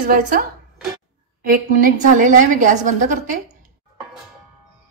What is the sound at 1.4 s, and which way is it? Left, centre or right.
A woman's voice, right.